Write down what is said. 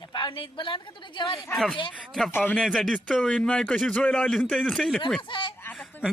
पाहुणे बोला ना का तुला जेवायला? त्या पाहुण्यासाठीच तर होईन माय कशी सोय लावली त्याचं. आता तुम्ही.